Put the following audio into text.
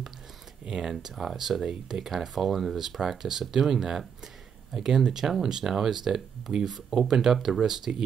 And so they kind of fall into this practice of doing that. Again, the challenge now is that we've opened up the wrist to